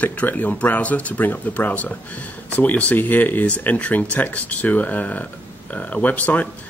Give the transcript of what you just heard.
Click directly on browser to bring up the browser. So what you'll see here is entering text to a website.